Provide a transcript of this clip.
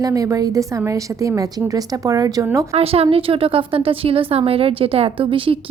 এবার ঈদে সামারের সাথে ম্যাচিং ড্রেসটা পরার জন্য। আর সামনের ছোট কাফতানটা ছিল সামাইরার, যেটা এত বেশি।